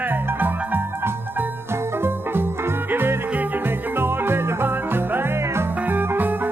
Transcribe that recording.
Get in the kitchen, make some noise with the pots and pans.